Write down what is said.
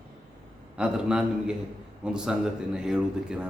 ಆದರೆ ನಾನು ನಿಮಗೆ ಒಂದು ಸಂಗತಿಯನ್ನು ಹೇಳುವುದಕ್ಕೆ ನಾನು.